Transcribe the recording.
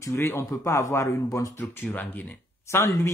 On ne peut pas avoir une bonne structure en Guinée. Sans lui,